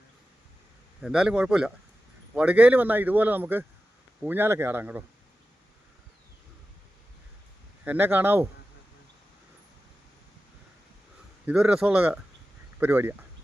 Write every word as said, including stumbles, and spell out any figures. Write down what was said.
എന്തായാലും കുഴപ്പമില്ല. വടുകയിൽ വന്നാൽ ഇതുപോലെ നമുക്ക് ഊഞ്ഞാലൊക്കെ ആടാം കേട്ടോ. എന്നെ കാണാവോ? ഇതൊരു രസമുള്ള പരിപാടിയാണ്.